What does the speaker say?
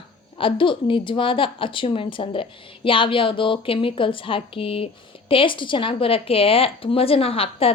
ಅದು ನಿಜವಾದ ಅಚೀವ್ಮೆಂಟ್ಸ್ ಅಂದರೆ. ಯಾವ್ಯಾವುದೋ ಕೆಮಿಕಲ್ಸ್ ಹಾಕಿ ಟೇಸ್ಟ್ ಚೆನ್ನಾಗಿ ಬರೋಕ್ಕೆ ತುಂಬ ಜನ ಹಾಕ್ತಾರೆ.